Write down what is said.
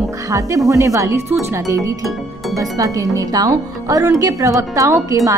मुखातिब होने वाली सूचना दे दी थी। बसपा के नेताओं और उनके प्रवक्ताओं के।